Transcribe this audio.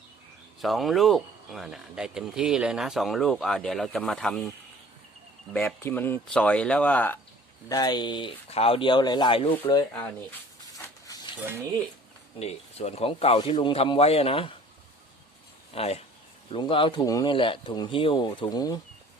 สองลูกนะได้เต็มที่เลยนะสองลูกเดี๋ยวเราจะมาทำ แบบที่มันสอยแล้วว่าได้คราวเดียวหลาย ๆ ลูกเลยนี่ ส่วนนี้นี่ส่วนของเก่าที่ลุงทำไว้อะนะ ไอ้ ลุงก็เอาถุงนี่แหละ ถุงหิ้วถุง